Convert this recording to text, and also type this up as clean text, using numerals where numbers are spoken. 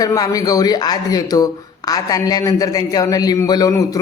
तर मग आम्ही गौरी आत घेतो. आत आणल्यानंतर त्यांच्यावरनं लिंब लावून उतरून.